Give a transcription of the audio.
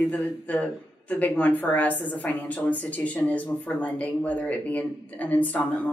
The big one for us as a financial institution is for lending, whether it be an installment loan.